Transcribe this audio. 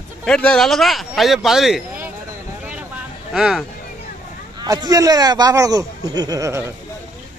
ఏంటి వెళ్ళగా అయ్యో పదవి తీయలే బాపడకు.